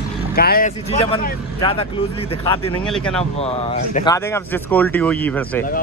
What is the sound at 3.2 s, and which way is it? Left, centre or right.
Speech, centre.